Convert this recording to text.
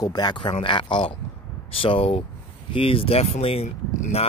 background at all. So he's definitely not.